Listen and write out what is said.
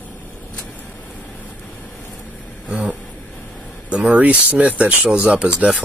Well, the Maurice Smith that shows up is definitely